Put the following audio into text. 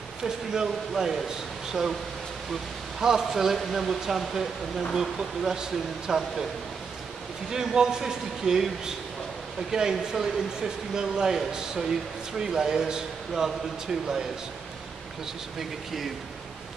50 mil layers. So we'll half fill it and then we'll tamp it and then we'll put the rest in and tamp it. If you're doing 150 cubes, again fill it in 50 mil layers, so you 3 layers rather than 2 layers because it's a bigger cube.